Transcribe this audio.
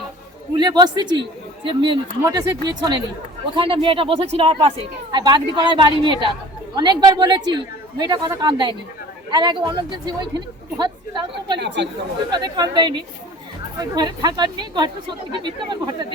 তুলে বসতেছি, সে মেয়ে মোটে সে মেয়ে শোনেনি। ওখানটা মেয়েটা বসেছিল আমার পাশে, আর বাগদিপাড়ায় বাড়ি মেয়েটা। অনেকবার বলেছি, মেয়েটা কথা কান দেয়নি। আর আগে অনেকদিন সে ওইখানে ঘর তাকে বলেছি, কথা কান দেয়নি। ওই ঘরে থাকার নেই, ঘরটা সত্যি কি মিথ্যা আমার ঘরটা।